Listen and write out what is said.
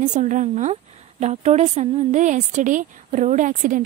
என்ன சொல்கிறாங்கன்னா, டாக்டரோட சன் வந்து yesterday road accident.